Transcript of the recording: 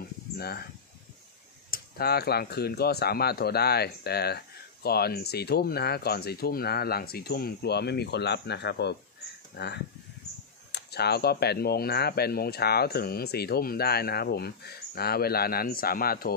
นะ ถ้ากลางคืนก็สามารถโทรได้แต่ก่อน4 ทุ่มนะฮะก่อน4 ทุ่มนะหลัง4 ทุ่มกลัวไม่มีคนรับนะครับผม นะ เช้าก็8 โมงนะฮะ8 โมงเช้าถึง4 ทุ่มได้นะครับผมนะเวลานั้นสามารถโทร